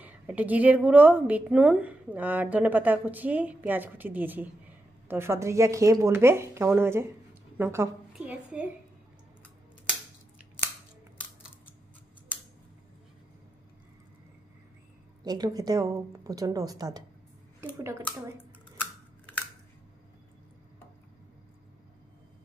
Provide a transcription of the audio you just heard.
একটু জিরের গুঁড়ো, বিট নুন আর ধনে পাতা কুচি, পেঁয়াজ কুচি দিয়েছি। তো সদরিজা খেয়ে বলবে কেমন হয়েছে। নাও খাও। ঠিক আছে। এগুলো খেতে ও প্রচণ্ড ওস্তাদ। একটু ফুটো করতে হবে।